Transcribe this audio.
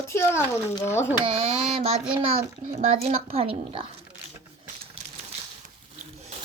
튀어나오는 거. 네, 마지막 판입니다.